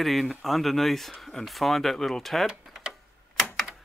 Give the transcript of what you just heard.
Get in underneath and find that little tab.